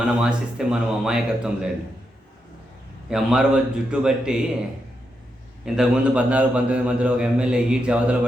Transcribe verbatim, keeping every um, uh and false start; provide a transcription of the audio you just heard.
మనం ఆశిస్తే మనం అమాయకత్వం లేదు. ఎంఆర్ఓ జుట్టు బట్టి ఇంతకుముందు పద్నాలుగు పంతొమ్మిది మధ్యలో ఒక ఎమ్మెల్యే ఈడ్చి అవతల.